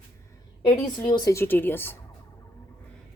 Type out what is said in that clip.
Aries, Leo, Sagittarius.